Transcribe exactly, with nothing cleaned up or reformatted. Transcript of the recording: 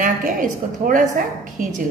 के इसको थोड़ा सा खींच।